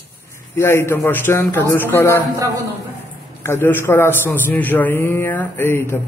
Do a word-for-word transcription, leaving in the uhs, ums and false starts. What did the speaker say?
E aí, estão gostando? Cadê os cora... Não travou não, tá? Cadê os coraçãozinhos joinha? Eita.